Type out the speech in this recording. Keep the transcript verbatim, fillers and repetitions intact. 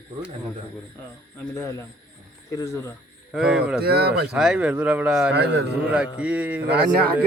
হ্যাঁ, আমি দেখাইলাম তিরিশ জোড়া। এই বেড়া জোড়া, সাহেবের জোড়া বেড়া, জোড়া কি? আগে।